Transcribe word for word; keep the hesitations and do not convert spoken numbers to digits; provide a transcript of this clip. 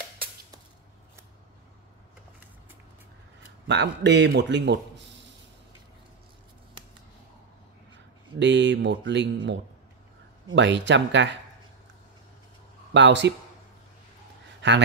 Mã D một không một, D một không một, bảy trăm k, bao ship. Hàng này.